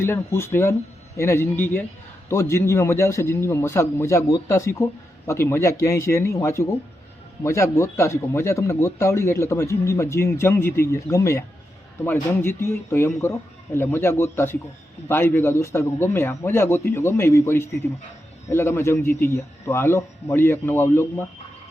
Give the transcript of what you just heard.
લેવાનું, ખુશ રહેવાનું, એને જિંદગી કહેવાય. તો જ જિંદગીમાં મજા આવશે. જિંદગીમાં મજા ગોતતા શીખો, બાકી મજા ક્યાંય છે નહીં. હું સાચું કહું, મજા ગોતતા શીખો. મજા તમને ગોતતા આવડી ગઈ એટલે તમે જિંદગીમાં જંગ જીતી ગયા. ગમે ત્યાં તમારે જંગ જીતવી હોય તો એમ કરો, એટલે મજા ગોતતા શીખો. ભાઈ ભેગા, દોસ્તાર ભેગા, ગમે ત્યાં મજા ગોતી લો, ગમે એવી પરિસ્થિતિમાં, એટલે તમે જંગ જીતી ગયા. તો હાલો, મળીએ એક નવા વ્લોગમાં.